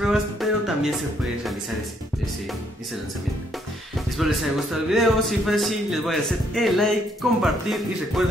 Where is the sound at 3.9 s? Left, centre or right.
Centre.